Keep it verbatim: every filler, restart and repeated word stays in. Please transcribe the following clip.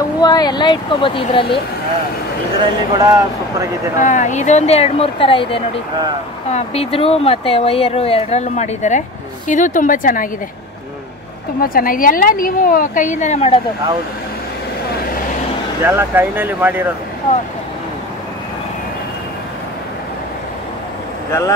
ಹೂವು ಎಲ್ಲ ಇಟ್ಕೋಬಹುದು ಇದರಲ್ಲಿ. ಇದರಲ್ಲಿ ಕೂಡ ಸೂಪರ್ ಆಗಿದೆ. ಇದೊಂದು ಎರಡು ಮೂರು ತರ ಇದೆ ನೋಡಿ. ಬಿದಿರು ಮತ್ತೆ ವೈಯರು ಎರಡರಲ್ಲೂ ಮಾಡಿದ್ದಾರೆ. ಇದು ತುಂಬಾ ಚೆನ್ನಾಗಿದೆ, ತುಂಬಾ ಚೆನ್ನಾಗಿದೆ. ಎಲ್ಲ ನೀವು ಕೈಯಿಂದನೇ ಮಾಡೋದು? ಹೌದು, ಇದೆಲ್ಲ ಕೈನಲ್ಲಿ ಮಾಡಿರೋದು. ಇದೆಲ್ಲ.